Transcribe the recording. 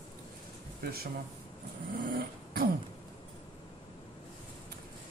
Пишемо.